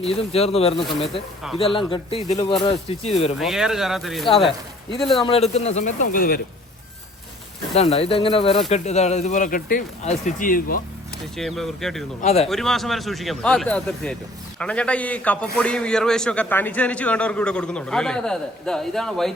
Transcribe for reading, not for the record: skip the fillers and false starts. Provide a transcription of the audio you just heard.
ഇതും ചേർന്ന് വരുന്ന സമയത്ത് ഇതെല്ലാം കെട്ടി ഇതിൽ വേറെ സ്റ്റിച്ച് ചെയ്ത് വരുമ്പോൾ എയർ കയറാത്ത രീതിയിൽ. അതെ, ഇതിൽ നമ്മൾ എടുക്കുന്ന സമയത്ത് നമുക്കിത് വരും. ഇതാണ്ട, ഇതെങ്ങനെ വേറെ കെട്ടി, ഇതാണ് ഇതുപോലെ കെട്ടി അത് സ്റ്റിച്ച് ചെയ്യുമ്പോൾ സ്റ്റിച്ച് ചെയ്യുമ്പോൾ വൃത്തിയായിട്ട് ഇരുന്നോളൂ. അതെ. ഒരു മാസം വരെ സൂക്ഷിക്കാൻ പറ്റും. തീർച്ചയായിട്ടും. കാരണം ചേട്ടാ, ഈ കപ്പപ്പൊടിയും ഇയർവേശും ഒക്കെ തനിച്ച് തനിച്ച് വേണ്ടവർക്ക് ഇവിടെ കൊടുക്കുന്നുണ്ടല്ലോ? അതെ, ഇതാണ് വൈറ്റ്.